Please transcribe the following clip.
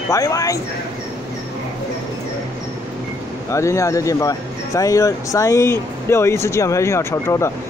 拜拜。好，今天再见，拜拜。3161是金培信号潮州的。